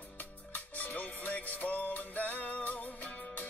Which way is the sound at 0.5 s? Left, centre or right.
Left.